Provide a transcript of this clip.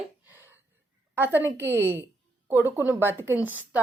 అతనికి కొడుకును బతికిస్తా.